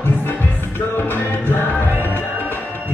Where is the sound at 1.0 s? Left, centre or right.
Left.